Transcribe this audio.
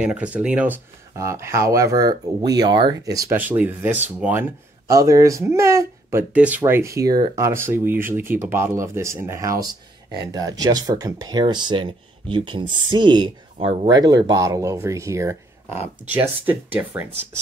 Cristalinos. However, we are, especially this one. Others, meh. But this right here, honestly, we usually keep a bottle of this in the house. And just for comparison, you can see our regular bottle over here, just the difference.